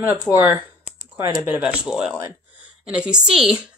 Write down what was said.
I'm going to pour quite a bit of vegetable oil in. And if you see,